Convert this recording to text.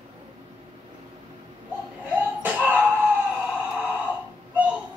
What the hell? Oh!